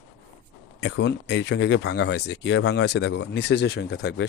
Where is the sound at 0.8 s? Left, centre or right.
Left.